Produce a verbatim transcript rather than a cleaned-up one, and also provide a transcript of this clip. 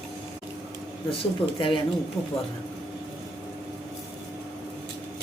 இந்த சூப்புக்கு தேவையான உப்பு போடுறேன்.